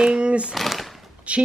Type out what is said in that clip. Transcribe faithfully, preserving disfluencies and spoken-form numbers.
Wings,